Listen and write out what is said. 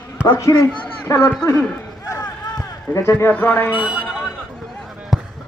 পাকশির খেলোয়াড় তুহিন রেখেছেন নিয়ন্ত্রণে।